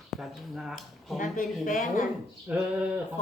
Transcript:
กันนะ มันเป็นแป้งอะ เออของ